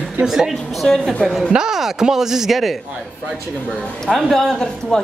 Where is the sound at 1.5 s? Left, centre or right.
Centre.